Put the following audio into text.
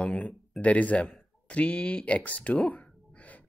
There is a 3x2.